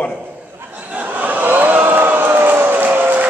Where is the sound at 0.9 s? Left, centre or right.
Right.